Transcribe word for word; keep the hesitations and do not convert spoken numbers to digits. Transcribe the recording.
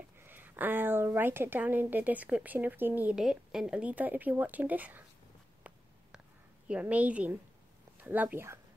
I'll write it down in the description if you need it. And Alita, if you're watching this, you're amazing. I love you.